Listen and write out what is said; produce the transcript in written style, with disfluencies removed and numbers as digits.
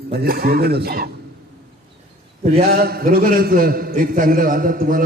माझे केलं नसतं. तर या खरोखरच एक चांगलं आता तुम्हाला.